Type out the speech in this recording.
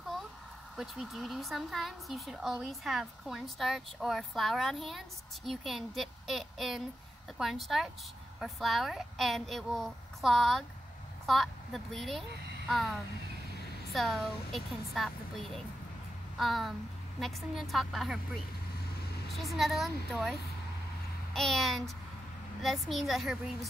Which we do sometimes, you should always have cornstarch or flour on hand. You can dip it in the cornstarch or flour and it will clot the bleeding, so it can stop the bleeding. Next I'm going to talk about her breed. She's a Netherland Dwarf, and this means that her breed was